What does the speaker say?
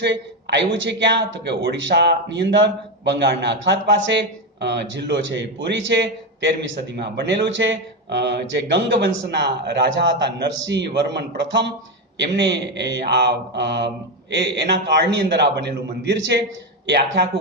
છે. આવ્યું છે ક્યાં? તો કે ઓડિશાની અંદર, બંગાળના અખાત પાસે. જિલ્લો છે એ પુરી છે. 13મી સદીમાં બનેલું છે. જે ગંગ વંશના રાજા હતા નરસિંહ વર્મન પ્રથમ, એમને એના કાળની અંદર આ બનેલું મંદિર છે. એ આખે આખું.